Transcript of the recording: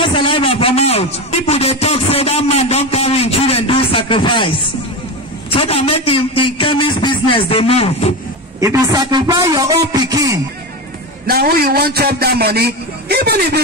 Saliva for mouth. People dey talk say that man don carry him children do sacrifice so that make him chemist business dey move. If you sacrifice your own pikin, na who you wan chop that money? Even if you